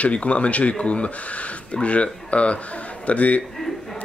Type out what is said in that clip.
Bolševikům a menševikům. Takže tady.